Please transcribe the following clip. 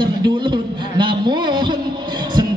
Dulun, namun.